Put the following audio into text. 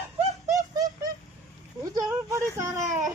હું જરૂર પડી તારે.